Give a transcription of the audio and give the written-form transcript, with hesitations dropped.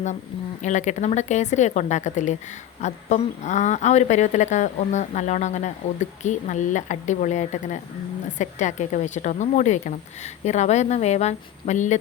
ഇളക്കിയിട്ട് നമ്മുടെ കേസരിയൊക്കെ ഉണ്ടാക്കത്തില്ലേ, അപ്പം ആ ഒരു പരുവത്തിലൊക്കെ ഒന്ന് നല്ലോണം അങ്ങനെ ഒതുക്കി നല്ല അടിപൊളിയായിട്ടങ്ങനെ സെറ്റാക്കിയൊക്കെ വെച്ചിട്ടൊന്ന് മൂടി വെക്കണം. ഈ റവയൊന്ന് വേവാൻ വലിയ